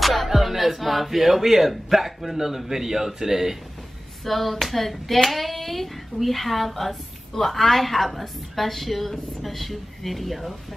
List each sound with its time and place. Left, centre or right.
0.0 s speech: centre
4.2 s hands: centre